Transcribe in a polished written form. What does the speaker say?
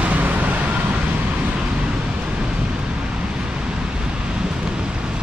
(no speech)